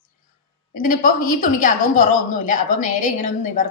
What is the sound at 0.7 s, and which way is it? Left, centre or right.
A woman's voice, left.